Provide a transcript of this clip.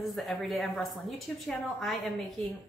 This is the Everyday I'm Breslyn YouTube channel. I am making